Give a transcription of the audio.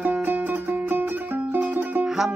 (no speech)